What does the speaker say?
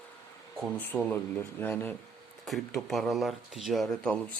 konusu olabilir. Yani kripto paralar ticaret alıp